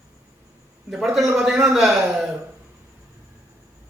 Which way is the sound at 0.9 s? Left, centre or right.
Centre.